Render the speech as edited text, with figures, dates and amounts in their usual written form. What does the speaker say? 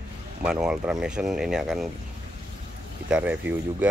Manual transmission ini akan kita review juga.